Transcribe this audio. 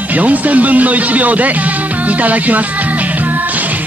4000分の1秒でいただきます。